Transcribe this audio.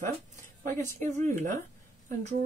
By getting a ruler and drawing.